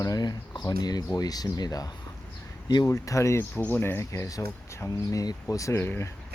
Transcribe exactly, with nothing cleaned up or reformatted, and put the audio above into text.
을 거닐고 있습니다. 이 울타리 부근에 계속 장미꽃을.